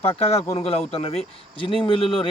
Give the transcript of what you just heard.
పక్కగా కొనుగోలు అవుతున్నవి. జిన్నింగ్ మిల్లులో.